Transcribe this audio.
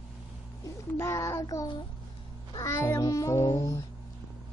Bago. Alam mo. Ko.